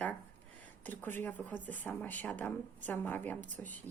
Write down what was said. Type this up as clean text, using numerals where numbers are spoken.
Tak? Tylko że ja wychodzę sama, siadam, zamawiam coś.